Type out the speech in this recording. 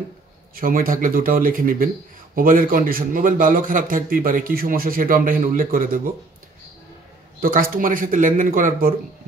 সময় থাকলে দুটাও লিখে নেবেন। মোবাইলের কন্ডিশন, মোবাইল ভালো খারাপ থাকতেই পারে, কী সমস্যা সেটাও আমরা এখানে উল্লেখ করে দেব। তো কাস্টমারের সাথে লেনদেন করার পর।